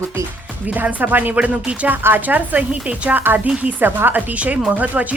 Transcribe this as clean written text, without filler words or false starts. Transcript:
होती. विधानसभा निवडणुकीच्या आचारसंहितेच्या आधी ही सभा अतिशय महत्त्वाची.